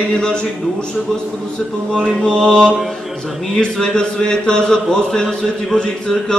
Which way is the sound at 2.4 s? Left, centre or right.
Left.